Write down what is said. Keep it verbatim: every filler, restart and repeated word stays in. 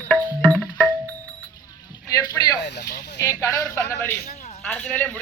எப்படியோ என் கணவர் சொன்னபடி அடுத்த வேலையை.